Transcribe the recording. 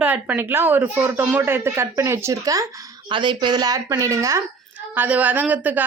Add பண்ணிக்கலாம். ஒரு 4 tomato எடுத்து கட் பண்ணி வச்சுருக்கேன். அதை இப்போ இதில் ஆட் பண்ணிவிடுங்க. அது வதங்கிறதுக்காக.